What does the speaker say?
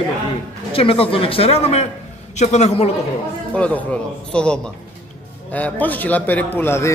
Και μετά τον εξεραίνουμε και τον έχουμε όλο τον χρόνο. Όλο τον χρόνο, στο δώμα. Πόσα κιλά περίπου δηλαδή;